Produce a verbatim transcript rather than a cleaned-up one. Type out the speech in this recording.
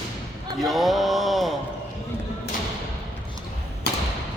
이야.